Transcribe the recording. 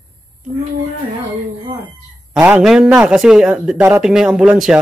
Ah, ngayon na kasi darating na yung ambulansya.